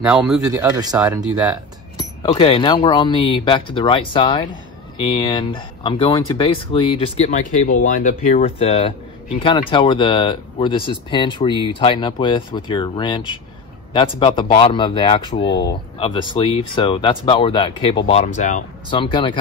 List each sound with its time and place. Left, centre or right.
0.0 s speech: centre
2.0 s speech: centre